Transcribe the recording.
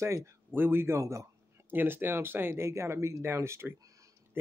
Say, where we gonna go? You understand what I'm saying? They got a meeting down the street.